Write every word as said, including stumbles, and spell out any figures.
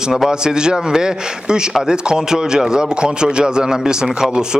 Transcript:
Bahsedeceğim ve üç adet kontrol cihazı var. Bu kontrol cihazlarından birisinin kablosu.